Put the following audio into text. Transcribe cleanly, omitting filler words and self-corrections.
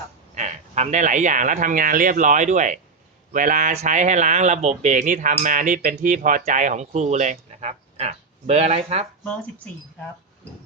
ทำได้หลายอย่างแล้วทำงานเรียบร้อยด้วย เวลาใช้ให้ล้างระบบเบรกนี่ทำมานี่เป็นที่พอใจของครูเลยนะครับอ่ะเบอร์อะไรครับ เบอร์14ครับ